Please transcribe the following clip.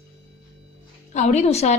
आवडीनुसार.